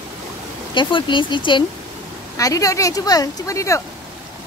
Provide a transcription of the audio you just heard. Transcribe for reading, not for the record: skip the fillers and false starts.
Careful please, licin. Ha, duduk dia, cuba. Cuba duduk.